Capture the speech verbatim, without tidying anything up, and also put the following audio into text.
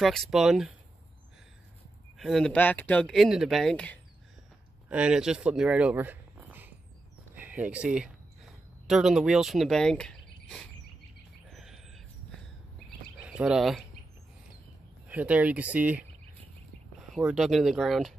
Truck spun, and then the back dug into the bank, and it just flipped me right over. You can see dirt on the wheels from the bank. But uh, right there you can see where it dug into the ground.